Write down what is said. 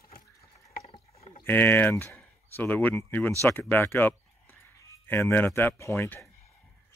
And so that he wouldn't suck it back up. And then at that point,